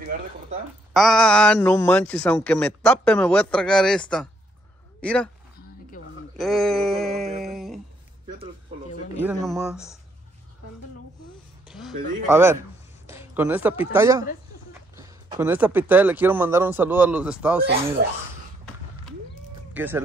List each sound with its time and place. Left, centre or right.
0.1 s a sound: right
0.9 s speech: centre
6.3 s a sound: centre
9.2 s speech: centre
11.6 s speech: centre
19.7 s speech: centre